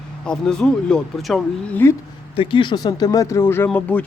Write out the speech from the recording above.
А внизу льод. Причому лід такий, що сантиметрів вже, мабуть,